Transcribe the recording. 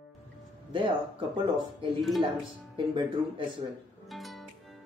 There are a couple of LED lamps in bedroom as well.